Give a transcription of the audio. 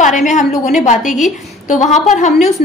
बारे में हम लोगों ने बातें की, तो वहां पर हमने उस